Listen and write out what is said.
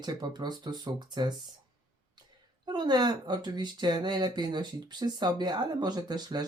Po prostu sukces. Runę oczywiście najlepiej nosić przy sobie, ale może też leżeć.